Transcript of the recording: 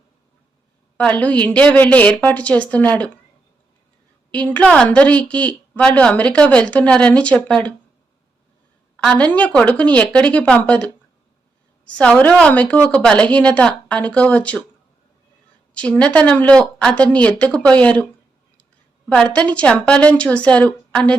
వాళ్ళు ఇండియా వెళ్ళే ఏర్పాటు చేస్తున్నాడు. ఇంట్లో అందరికీ వాళ్ళు అమెరికా వెళ్తున్నారని చెప్పాడు. అనన్య కొడుకుని ఎక్కడికి పంపదు. సౌరవ్ ఆమెకు ఒక బలహీనత అనుకోవచ్చు. చిన్నతనంలో అతన్ని ఎత్తుకుపోయారు. భర్తని చంపాలని చూశారు అన్న.